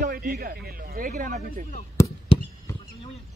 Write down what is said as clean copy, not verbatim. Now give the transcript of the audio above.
ठीक है, एक ही रहना पीछे।